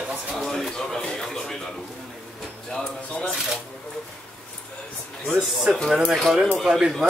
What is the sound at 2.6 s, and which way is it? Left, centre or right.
Speech, centre.